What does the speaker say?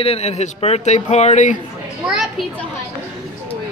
At his birthday party. We're at Pizza Hut.